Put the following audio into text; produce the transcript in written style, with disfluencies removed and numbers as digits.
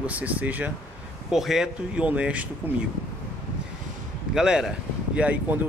Você seja correto e honesto comigo. Galera, e aí quando eu